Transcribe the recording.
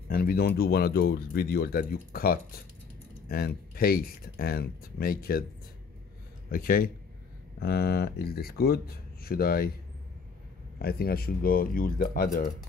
And we don't do one of those videos that you cut and paste and make it, okay? Is this good? Should I think I should go use the other.